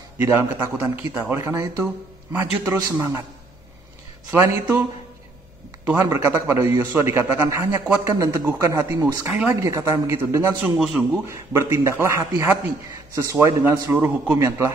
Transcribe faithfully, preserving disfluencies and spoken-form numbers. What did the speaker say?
di dalam ketakutan kita. Oleh karena itu, maju terus semangat. Selain itu, Tuhan berkata kepada Yosua, dikatakan hanya kuatkan dan teguhkan hatimu. Sekali lagi dia katakan begitu, dengan sungguh-sungguh bertindaklah hati-hati sesuai dengan seluruh hukum yang telah